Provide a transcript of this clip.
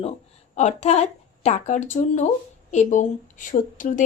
অর্থাৎ টাকার জন্য এবং শত্রুদের।